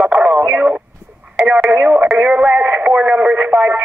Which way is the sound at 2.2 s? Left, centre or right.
Right.